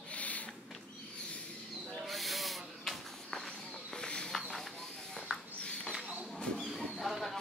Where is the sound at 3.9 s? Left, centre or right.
Centre.